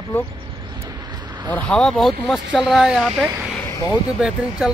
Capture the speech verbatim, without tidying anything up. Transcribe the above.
लोग। और हवा बहुत मस्त चल रहा है यहाँ पे, बहुत ही बेहतरीन चल।